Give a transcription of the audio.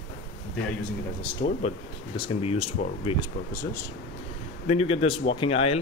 They are using it as a store, but this can be used for various purposes. Then you get this walking aisle.